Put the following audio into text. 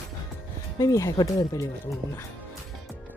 ไม่มีใครเขาเดินไปเลยว่ะตรงนู้นนะ